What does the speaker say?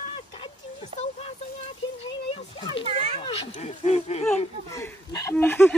赶紧去收花生啊！天黑了要下雨了。